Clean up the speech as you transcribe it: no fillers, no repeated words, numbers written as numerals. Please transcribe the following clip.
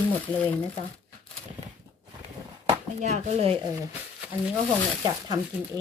หมดเลยนะจ๊ะ แม่ย่าก็เลย อันนี้ก็คงจะทำกินเอง